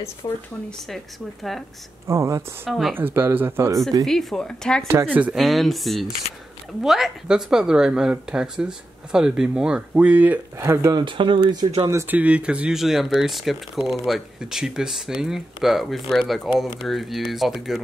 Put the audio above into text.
It's $426 with tax. Oh, that's not as bad as I thought it would be. What's the fee for? Taxes and fees? Taxes and fees. What? That's about the right amount of taxes. I thought it'd be more. We have done a ton of research on this TV because usually I'm very skeptical of the cheapest thing, but we've read all of the reviews, all the good